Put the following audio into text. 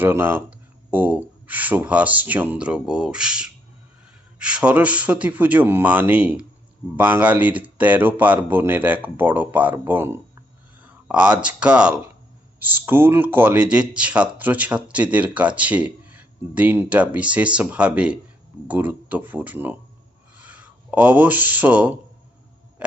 রবীন্দ্রনাথ ও সুভাষচন্দ্র বোস। সরস্বতী পুজো মানেই বাঙালির 13 পার্বণের এক বড় পার্বণ। আজকাল স্কুল কলেজের ছাত্রছাত্রীদের কাছে দিনটা বিশেষভাবে গুরুত্বপূর্ণ। অবশ্য।